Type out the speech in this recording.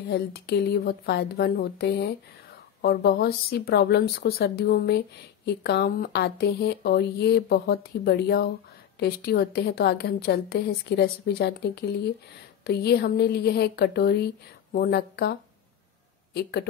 Health के लिए बहुत फ़ायदेमंद होते हैं और बहुत सी प्रॉब्लम्स को सर्दियों में ये काम आते हैं और ये बहुत ही बढ़िया टेस्टी होते हैं। तो आगे हम चलते हैं इसकी रेसिपी जानने के लिए। तो ये हमने लिए है एक कटोरी मुनक्का, एक कटोरी।